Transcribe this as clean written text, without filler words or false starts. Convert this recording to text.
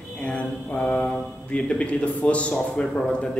And we are typically the first software product that